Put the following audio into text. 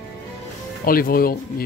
Olive oil,